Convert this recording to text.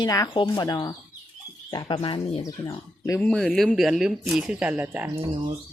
นาคมบ่เนาะ จ้ะประมาณนี้จ้ะพี่น้องลืมมือลืมเดือนลืมปีคือกันละจ้ะ นี่หนู